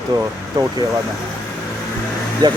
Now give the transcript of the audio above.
То окей, ладно.